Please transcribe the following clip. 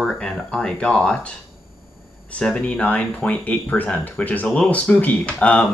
And I got 79.8%, which is a little spooky.